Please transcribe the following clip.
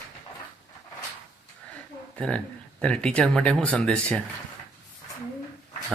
ત્યારે ટીચર માટે શું સંદેશ છે?